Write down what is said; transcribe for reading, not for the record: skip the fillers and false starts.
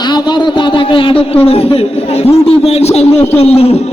আবারও দাদাকে আটক করে দুটি পয়েন্ট সংগ্রহ করলো।